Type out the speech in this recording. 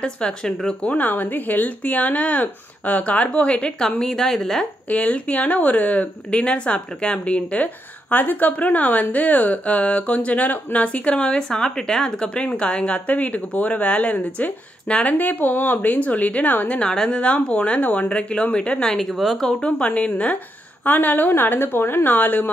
Satisfaction இருக்கும். நான் வந்து ஹெல்த்தியான கார்போஹைட்ரேட் கம்மி தான் இதில், ஹெல்த்தியான ஒரு டின்னர் சாப்பிட்ருக்கேன் அப்படின்ட்டு. அதுக்கப்புறம் நான் வந்து கொஞ்ச நேரம் நான் சீக்கிரமாகவே சாப்பிட்டுட்டேன். அதுக்கப்புறம் எனக்கு எங்கள் அத்தை வீட்டுக்கு போகிற வேலை இருந்துச்சு. நடந்தே போவோம் அப்படின்னு சொல்லிட்டு நான் வந்து நடந்து தான் போனேன். அந்த 1.5 கிலோமீட்டர். நான் இன்றைக்கி ஒர்க் அவுட்டும் பண்ணியிருந்தேன். ஆனாலும் நடந்து போனேன். 4